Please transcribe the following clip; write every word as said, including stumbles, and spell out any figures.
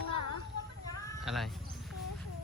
อะไร